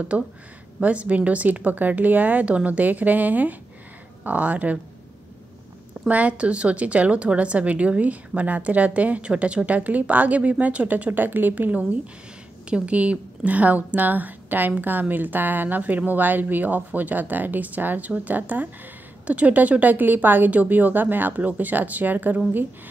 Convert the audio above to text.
तो बस window seat पकड़ लिया है, दोनों देख रहे हैं। और मैं तो सोची चलो थोड़ा सा वीडियो भी बनाते रहते हैं, छोटा छोटा क्लिप। आगे भी मैं छोटा छोटा क्लिप ही लूँगी क्योंकि हाँ उतना टाइम कहाँ मिलता है ना, फिर मोबाइल भी ऑफ हो जाता है, डिस्चार्ज हो जाता है। तो छोटा छोटा क्लिप आगे जो भी होगा मैं आप लोगों के साथ शेयर करूँगी।